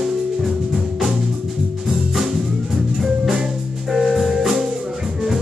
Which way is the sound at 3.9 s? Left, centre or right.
Centre.